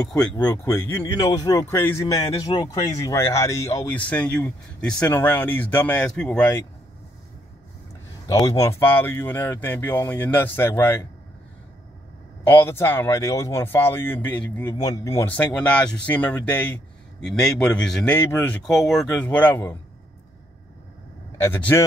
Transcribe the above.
Quick, real quick. You know what's real crazy, man? It's real crazy, right? How they always send you, they send around these dumbass people, right? They always want to follow you and everything, be all in your nutsack, right? All the time, right? They always want to follow you and you want to synchronize. You see them every day. Your neighbor, if it's your neighbors, your coworkers, whatever. At the gym.